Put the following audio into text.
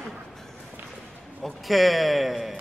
오케이.